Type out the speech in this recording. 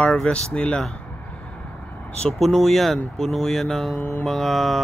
Harvest nila. So puno yan ng mga